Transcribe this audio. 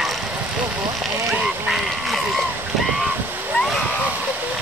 Hey, hey, easy.